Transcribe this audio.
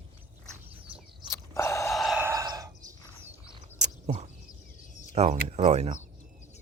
เหล้านี่อร่อยเนาะ